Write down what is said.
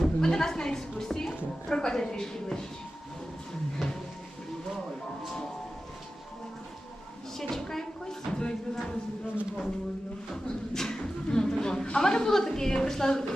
Ви до нас на екскурсію. Проходьте трішки ближче. Ще чекаємо когось. Це якби зараз відро на голову. А в мене було таке, я прийшла.